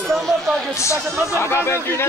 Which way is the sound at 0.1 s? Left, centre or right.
Centre.